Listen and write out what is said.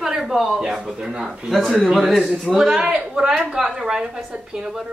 Butter balls. Yeah, but they're not peanut butter That's what it is. It's literally Would I have gotten it right if I said peanut butter?